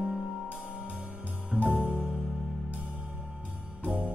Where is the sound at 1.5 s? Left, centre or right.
Right.